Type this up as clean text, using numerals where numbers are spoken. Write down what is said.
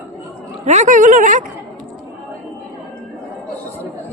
রাখ ওইগুলো রাখ।